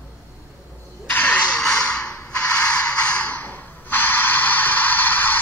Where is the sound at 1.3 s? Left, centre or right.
Centre.